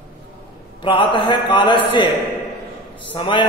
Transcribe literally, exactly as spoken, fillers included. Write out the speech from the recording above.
प्रातः कालस्य समय।